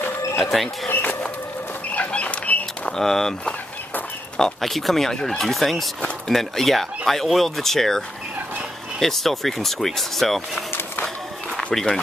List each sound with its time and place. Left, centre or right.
0.4 s speech: centre
0.8 s bird: left
1.9 s chicken: left
3.0 s speech: centre
4.6 s speech: centre
9.0 s speech: centre
11.5 s a sound: centre